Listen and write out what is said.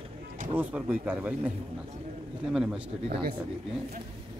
तो उस पर कोई कार्रवाई नहीं होना चाहिए। इसलिए मैंने मजिस्ट्रेटी जांच का आदेश दिए हैं।